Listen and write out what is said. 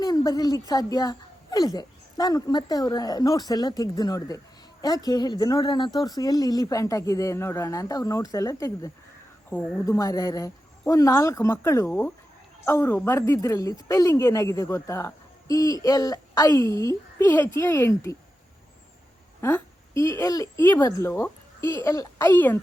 ಬರೀಲಿಕ್ಕೆ ಸಾಧ್ಯ ಹೇಳಿದೆ ನಾನು. ಮತ್ತೆ ಅವರ ನೋಟ್ಸ್ ಎಲ್ಲ ತೆಗೆದು ನೋಡಿದೆ. ಯಾಕೆ ಹೇಳಿದೆ, ನೋಡೋಣ ತೋರಿಸು, ಎಲ್ಲಿ ಇಲ್ಲಿ ಪ್ಯಾಂಟ್ ಹಾಕಿದೆ ನೋಡೋಣ ಅಂತ ಅವ್ರ ನೋಟ್ಸ್ ಎಲ್ಲ ತೆಗೆದು. ಹೌದು ಮಾರಾಯರೆ, ಒಂದು ನಾಲ್ಕು ಮಕ್ಕಳು ಅವರು ಬರೆದಿದ್ರಲ್ಲಿ ಸ್ಪೆಲ್ಲಿಂಗ್ ಏನಾಗಿದೆ ಗೊತ್ತಾ? ELIPHANT. ಹಾಂ, ELE ಬದಲು ELI ಅಂತ.